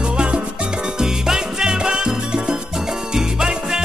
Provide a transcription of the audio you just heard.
Va, y va y se va, y va y se